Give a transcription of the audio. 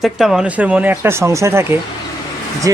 প্রত্যেকটা মানুষের মনে একটা সংশয় থাকে যে।